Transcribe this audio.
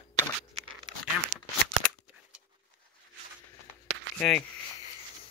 Come on. Got it. Okay.